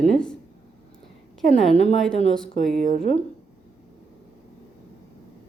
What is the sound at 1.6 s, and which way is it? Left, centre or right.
Speech, left.